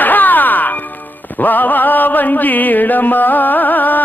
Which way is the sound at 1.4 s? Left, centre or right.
Left.